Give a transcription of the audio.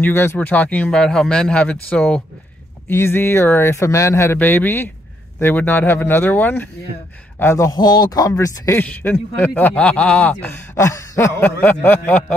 You guys were talking about how men have it so easy, or if a man had a baby, they would not have another one. Yeah. The whole conversation. You have it in your video.